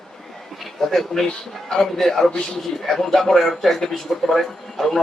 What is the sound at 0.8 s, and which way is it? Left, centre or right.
A man's voice, centre.